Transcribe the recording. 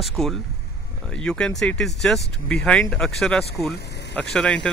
School. You can say it is just behind Akshara School, Akshara.